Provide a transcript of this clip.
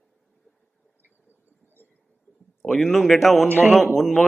இன்னும் கேட்டால் உன் முகம்.